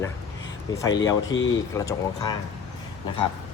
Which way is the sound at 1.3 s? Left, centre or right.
Left.